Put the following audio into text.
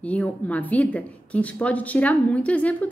E uma vida que a gente pode tirar muito exemplo.